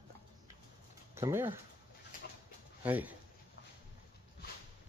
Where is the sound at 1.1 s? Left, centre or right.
Centre.